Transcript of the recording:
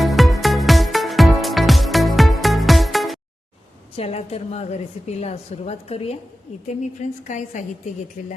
चला तर मग रेसिपीला सुरुवात करूया. इथे मी फ्रेंड्स काय साहित्य घेतलेलं.